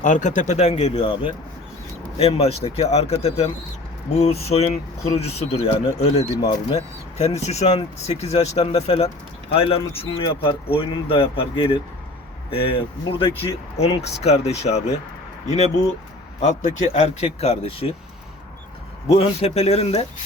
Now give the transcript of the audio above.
Arka tepeden geliyor abi. En baştaki arka tepem bu soyun kurucusudur yani, öyle diyeyim abime. Kendisi şu an 8 yaşlarında falan. Haylan uçumunu yapar, oyununu da yapar, gelir. Buradaki onun kız kardeşi abi. Yine bu alttaki erkek kardeşi. Bu ön tepelerin de